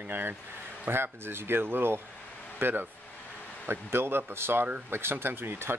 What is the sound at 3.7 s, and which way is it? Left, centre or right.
Speech, right.